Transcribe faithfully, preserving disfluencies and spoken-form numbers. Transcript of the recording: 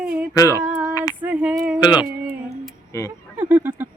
ফেলে দাও। पास है। ফেলে দাও। হুম।